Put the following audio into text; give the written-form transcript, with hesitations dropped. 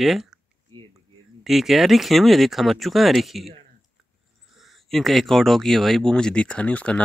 ये ठीक है। रिखी मुझे दिखा मत चुका है रिखी। इनका एक और डॉगी है भाई, वो मुझे दिखा नहीं, उसका नाम।